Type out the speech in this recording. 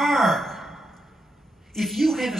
If you have a